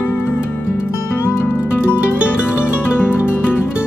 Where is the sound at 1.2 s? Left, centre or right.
Left.